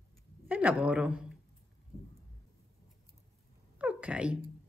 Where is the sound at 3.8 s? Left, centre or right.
Centre.